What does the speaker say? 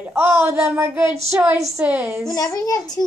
All of them are good choices. Whenever you have two